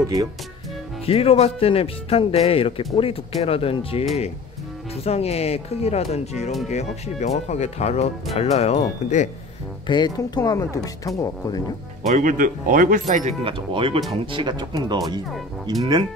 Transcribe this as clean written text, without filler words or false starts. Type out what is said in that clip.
여기요? 길이로 봤을 때는 비슷한데 이렇게 꼬리 두께라든지 두상의 크기라든지 이런 게 확실히 명확하게 달라요. 근데 배 통통하면 또 비슷한 것 같거든요. 얼굴 사이즈, 그러니까 얼굴 덩치가 조금 더 있는?